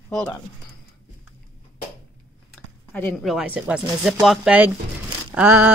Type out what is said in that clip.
Hold on. I didn't realize it wasn't a Ziploc bag.